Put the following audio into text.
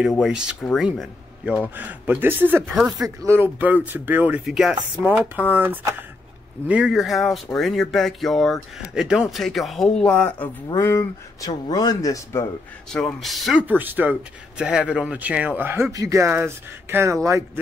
Away screaming, y'all. But this is a perfect little boat to build if you got small ponds near your house or in your backyard. It don't take a whole lot of room to run this boat. So I'm super stoked to have it on the channel. I hope you guys kind of like